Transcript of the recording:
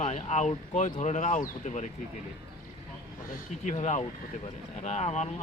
Out কয় ধরনের out হতে পারে ক্রিকেটে, অর্থাৎ কী কীভাবে আউট হতে পারে? এরা আমার।